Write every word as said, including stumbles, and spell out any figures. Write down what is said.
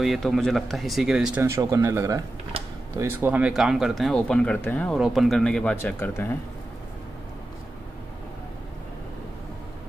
ये तो मुझे लगता है इसी के रेजिस्टेंस शो करने लग रहा है। तो इसको हम एक काम करते हैं, ओपन करते हैं और ओपन करने के बाद चेक करते हैं।